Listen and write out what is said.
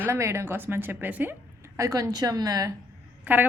వేయడం కోసం అని చెప్పేసి అది కొంచెం కరగ.